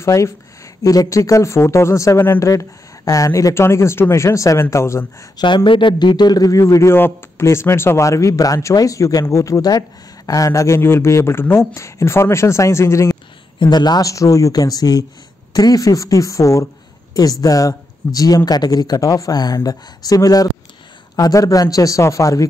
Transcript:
Electrical 4700 and electronic instrumentation 7000. So I made a detailed review video of placements of RV branch wise. You can go through that and again you will be able to know. Information science engineering, in the last row you can see 354 is the GM category cutoff, and similar other branches of RV.